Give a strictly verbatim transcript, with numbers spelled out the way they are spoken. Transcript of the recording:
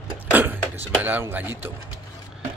Que se me da un gallito.